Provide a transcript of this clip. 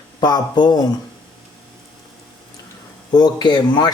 பார்ப்போம். ஓகே.